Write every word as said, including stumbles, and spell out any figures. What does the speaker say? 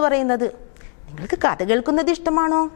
പറയുന്നത്. നിങ്ങൾക്ക് കഥ കേൾക്കുന്നത് ഇഷ്ടമാണോ?